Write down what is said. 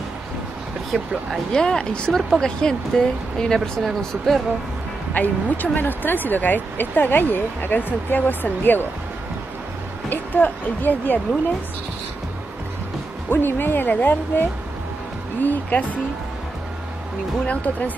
Por ejemplo, allá hay súper poca gente, hay una persona con su perro, hay mucho menos tránsito acá. Esta calle, acá en Santiago, es San Diego. Esto, el día es día lunes, 1:30 de la tarde y casi ningún auto transita.